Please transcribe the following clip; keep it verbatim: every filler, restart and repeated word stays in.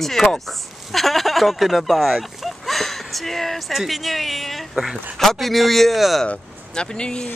Cock. Cock in a bag. Cheers! Happy New Year! Happy New Year! Happy New Year.